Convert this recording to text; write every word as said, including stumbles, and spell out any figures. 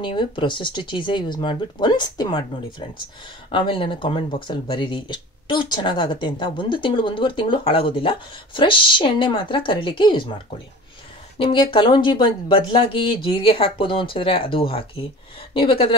ನೀವು processed ಚೀಸೇ use ಮಾಡಿಬಿಟ್ಟು ಒಂದು ಸತಿ ಮಾಡಿ ನೋಡಿ ಫ್ರೆಂಡ್ಸ್. ಆಮೇಲೆ ನನಗೆ ಕಾಮೆಂಟ್ ಬಾಕ್ಸಲ್ಲಿ ಬರೀರಿ ಎಷ್ಟು ಚೆನ್ನಾಗಾಗುತ್ತೆ ಅಂತ. ಒಂದು ತಿಂಗಳು ಒಂದೂವರೆ ತಿಂಗಳು ಹಾಳಾಗೋದಿಲ್ಲ. ಫ್ರೆಶ್ ಎಣ್ಣೆ ಮಾತ್ರ ಕರೀಲಿಕ್ಕೆ ಯೂಸ್ ಮಾಡ್ಕೊಳ್ಳಿ. ನಿಮಗೆ ಕಲೋಂಜಿ ಬದಲಾಗಿ ಜೀರಿಗೆ ಹಾಕ್ಬೋದು ಅನ್ಸಿದ್ರೆ ಅದು ಹಾಕಿ. ನೀವು ಬೇಕಾದರೆ.